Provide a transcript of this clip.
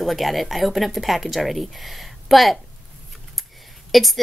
Look at it. I opened up the package already. But it's